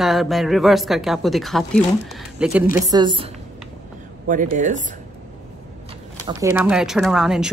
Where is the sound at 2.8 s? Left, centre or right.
Centre.